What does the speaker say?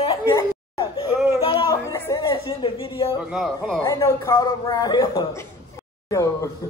You thought I was gonna say that shit in the video? But no, hold on. Ain't no caught up around here. No.